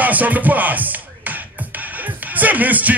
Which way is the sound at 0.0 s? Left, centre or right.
Right.